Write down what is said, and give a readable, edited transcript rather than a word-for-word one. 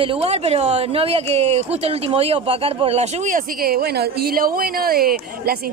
Lugar, pero no había que justo el último día opacar por la lluvia, así que bueno, y lo bueno de las